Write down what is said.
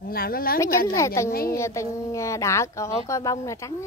Nào nó lớn nó chín thì từng đợt, coi bông là trắng.